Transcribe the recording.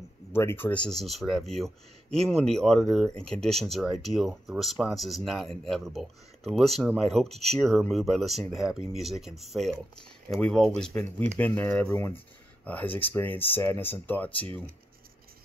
Ready criticisms for that view. Even when the auditor and conditions are ideal, the response is not inevitable. The listener might hope to cheer her mood by listening to happy music and fail. And we've been there. Everyone has experienced sadness and thought to